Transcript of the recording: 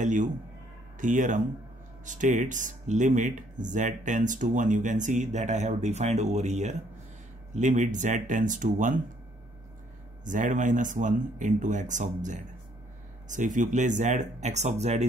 Value theorem states limit z tends to 1. You can see that I have defined over here limit z tends to 1 z minus 1 into x of z. So if you place z, x of z.